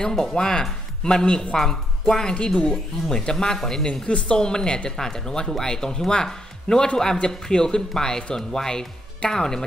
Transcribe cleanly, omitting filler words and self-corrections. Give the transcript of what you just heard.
ต้องบอกว่ามันมีความกว้างที่ดูเหมือนจะมากกว่านิดนึง คือทรงมันเนี่ยจะต่างจาก Nova 2i ตรงที่ว่า Nova 2i มันจะเพรียวขึ้นไป ส่วน Y9 เนี่ยมัน